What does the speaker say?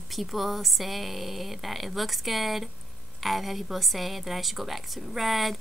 People say that it looks good. I've had people say that I should go back to red.